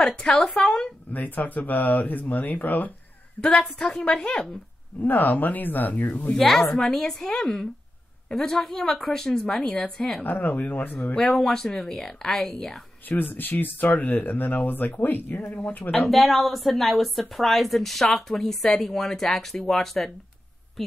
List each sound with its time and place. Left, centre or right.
0.0 s a woman's voice: centre
1.1 s speech: left
3.3 s a woman's voice: centre
4.0 s a woman's voice: centre
5.0 s speech: left
6.3 s a woman's voice: centre
10.2 s speech: left
11.1 s a woman's voice: centre
13.1 s speech: left
16.1 s a woman's voice: centre